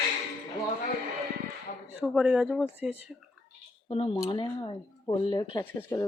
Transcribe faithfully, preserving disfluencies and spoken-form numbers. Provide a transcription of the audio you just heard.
সুপারি গাছ বসিয়েছে। কোনো মানে হয়? পড়লে খ্যাচ খ্যাচ করে।